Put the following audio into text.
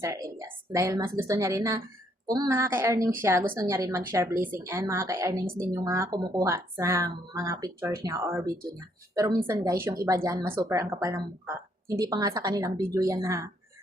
Elias. Dahil mas gusto niya rin na kung makaka-earnings siya, gusto niya rin mag-share blessing and makaka-earnings din yung mga kumukuha sa mga pictures niya or video niya. Pero minsan guys, yung iba dyan, mas super ang kapal ng mukha. Hindi pa nga sa kanilang video yan na.